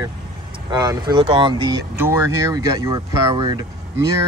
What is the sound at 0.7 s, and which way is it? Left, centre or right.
Speech, centre.